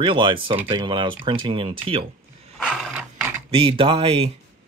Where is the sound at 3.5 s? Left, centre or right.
Centre.